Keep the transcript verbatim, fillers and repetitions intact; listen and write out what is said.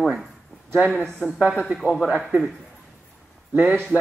وين؟ جاي من ال sympathetic overactivity. ليش؟